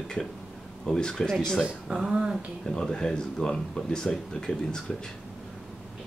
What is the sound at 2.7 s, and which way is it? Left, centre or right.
Speech, centre.